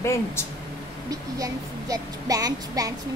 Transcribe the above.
Bench. BENCH, bench. Bench.